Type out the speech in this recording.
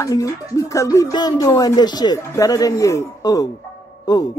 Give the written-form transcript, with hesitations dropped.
You because we've been doing this shit better than you. Oh, oh.